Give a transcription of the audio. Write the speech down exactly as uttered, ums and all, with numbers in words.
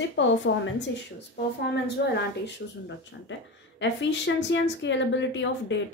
Performance issues. పర్ఫార్మెన్స్లో ఎలాంటి issues ఉండొచ్చు అంటే, efficiency and scalability of data.